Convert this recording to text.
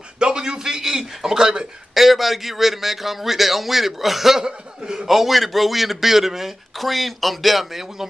WVE. I'm gonna call you back. Everybody get ready, man. Come with that. I'm with it, bro. I'm with it, bro. We in the building, man. Cream, I'm there, man. We gonna